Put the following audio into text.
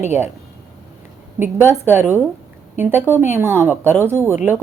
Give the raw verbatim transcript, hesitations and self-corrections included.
అడిగారు. Big boss గారు, ఇంతకు మేము ఆ ఒక్కరోజు ఊర్లోకి.